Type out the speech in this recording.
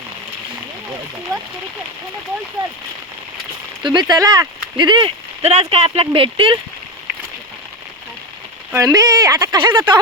तुम्ही चला दीदी. तर आज काय आपल्याला भेटतील अळंबी? आता कशा जातो?